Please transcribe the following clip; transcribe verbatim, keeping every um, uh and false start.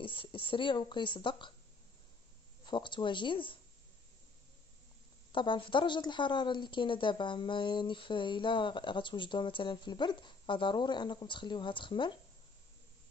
سريع وكيصدق في وقت وجيز. طبعا في درجه الحرارة اللي كاينه دابا، اما يعني في الا غتوجدوها مثلا في البرد ضروري انكم تخليوها تخمر.